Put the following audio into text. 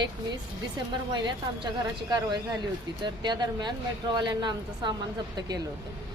21 डिसेंबर महिन्यात आमच्या घराची कारवाई झाली होती, तर त्या दरम्यान मेट्रोवाल्यांना आमचं सामान जप्त केलं होतं.